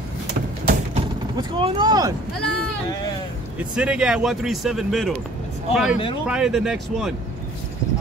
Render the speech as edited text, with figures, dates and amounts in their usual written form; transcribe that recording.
What's going on? Hello. It's sitting at 137 middle. Oh, middle? Probably the next one.